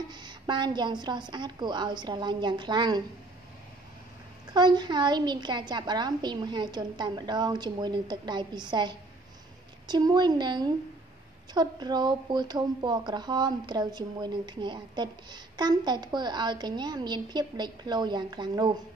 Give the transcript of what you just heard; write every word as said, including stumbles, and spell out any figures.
បានយ៉ាងស្រស់ស្អាតគួរឲ្យស្រឡាញ់យ៉ាងខ្លាំង។ ឃើញហើយមានការចាប់អារម្មណ៍ពីមហាជនតែម្ដងជាមួយនឹងទឹកដៃពិសេស ជាមួយនឹងឈុតរ៉ូបពោះធំពណ៌ក្រហមត្រូវជាមួយនឹងថ្ងៃអាទិត្យ កាន់តែធ្វើឲ្យកញ្ញាមានភាពលេចធ្លោយ៉ាងខ្លាំងនោះ។